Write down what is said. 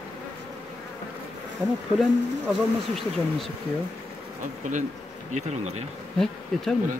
Ama polen azalması işte canımı sıktı ya. Abi polen yeter onlar ya. He? Yeter mi? Polen.